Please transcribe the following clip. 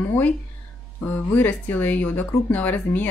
Вырастила ее до крупного размера.